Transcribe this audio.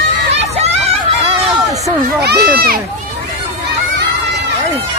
Ai, São João dentro, velho.